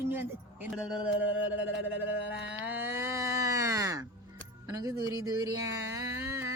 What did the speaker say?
இங்க வந்து உனக்கு தூரி தூரியா.